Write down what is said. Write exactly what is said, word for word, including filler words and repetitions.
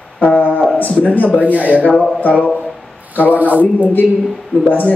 Uh, sebenarnya banyak ya, kalau kalau kalau anak U I N mungkin ngebahasnya.